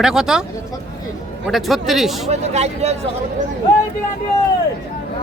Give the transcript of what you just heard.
ওটা কত? ওটা 36।